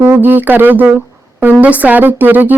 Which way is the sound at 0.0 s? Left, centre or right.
Right.